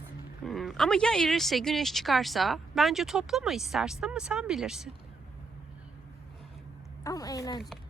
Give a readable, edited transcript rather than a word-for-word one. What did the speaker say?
Ama ya erirse, güneş çıkarsa bence toplama istersin ama sen bilirsin. Ama eğlenceli.